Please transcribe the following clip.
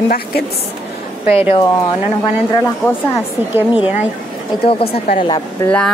Baskets, pero no nos van a entrar las cosas, así que miren, hay todo cosas para la